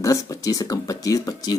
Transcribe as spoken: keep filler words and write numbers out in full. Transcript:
दस, पच्चीस एकम पच्चीस, पच्चीस।